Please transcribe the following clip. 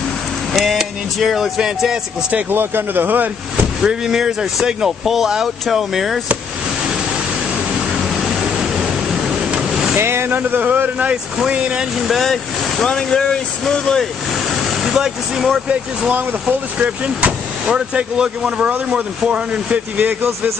And interior looks fantastic. Let's take a look under the hood. Rearview mirrors are signal pull-out tow mirrors. And under the hood, a nice clean engine bay, running very smoothly. If you'd like to see more pictures along with a full description, or to take a look at one of our other more than 450 vehicles, visit